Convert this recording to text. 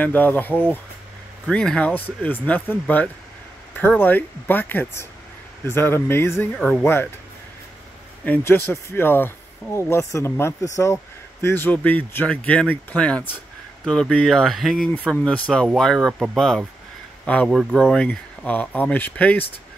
And the whole greenhouse is nothing but perlite buckets. Is that amazing or what? And just a few, a little less than a month or so, these will be gigantic plants that'll be hanging from this wire up above. We're growing Amish paste.